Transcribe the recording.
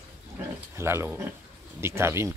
Lalu dikawin.